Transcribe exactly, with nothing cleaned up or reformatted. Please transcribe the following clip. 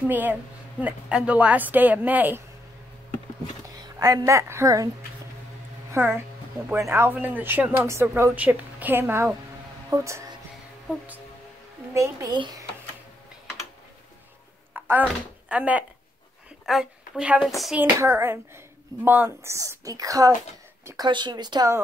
Me and, and the last day of May. I met her and her when Alvin and the Chipmunks: The Road Trip came out. Hold, hold, maybe. Um, I met, I, we haven't seen her in months because, because she was telling